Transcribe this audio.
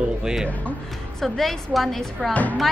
There. So this one is from.